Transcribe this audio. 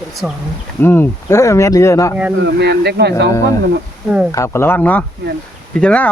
เป็นสอง เออแม่นดีเลยเนาะ แม่น เออแม่นเด็กน้อยสองคนมันเนาะ เออ ครับก็ระวังเนาะ แม่น พิจารณา